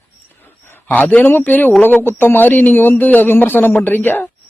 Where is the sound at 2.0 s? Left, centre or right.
Left.